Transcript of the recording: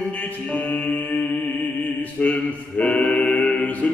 Die tiefsten Felsen.